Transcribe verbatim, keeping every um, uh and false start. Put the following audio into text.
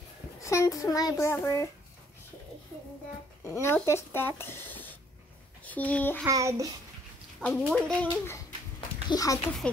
Since my brother noticed that he had a wounding, he had to fix.